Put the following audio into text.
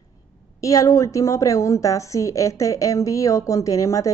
Y al último pregunta si este envío contiene material.